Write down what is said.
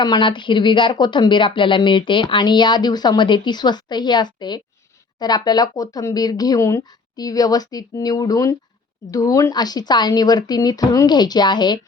प्रमाणात हिरवीगार कोथिंबीर आपल्याला मिळते आणि या दिवसामध्ये ती स्वस्तही असते. तर आपल्याला कोथिंबीर घेऊन ती व्यवस्थित निवडून धुवून अशी चाळणीवरती निथळून घ्यायची आहे.